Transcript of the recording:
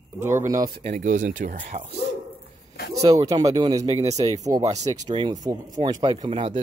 absorb enough, and it goes into her house. So what we're talking about doing is making this a 4x6 drain with 4-inch pipe coming out.